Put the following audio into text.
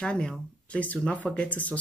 Channel. Please do not forget to subscribe.